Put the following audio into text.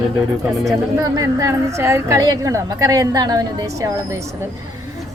ഒരു comment. Customer എന്ന് പറഞ്ഞാൽ എന്താണെന്ന് വെച്ചാൽ കളിയാക്കിക്കൊണ്ട് നമുക്കറിയാം എന്താണ് അവൻ ഉദ്ദേശിച്ചത്, അവൾ ഉദ്ദേശിച്ചത്.